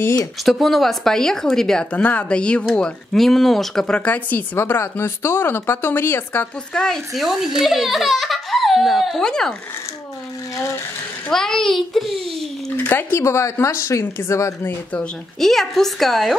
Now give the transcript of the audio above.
И чтобы он у вас поехал, ребята, надо его немножко прокатить в обратную сторону, потом резко отпускаете, и он едет. Да, понял? Понял. Такие бывают машинки заводные тоже. И отпускаю.